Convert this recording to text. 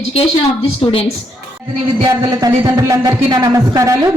Education of the students. విద్యార్థుల తల్లిదండ్రులందరికీ నా నమస్కారాలు.